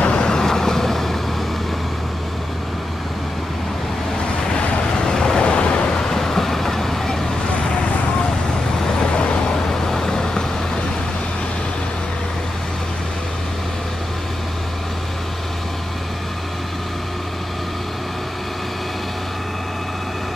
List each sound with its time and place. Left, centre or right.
0.0 s vehicle: left; by 1.1 s centre
5.0 s waves: centre
5.4 s waves: left
6.0 s vehicle: centre
9.1 s vehicle: left
9.7 s vehicle: centre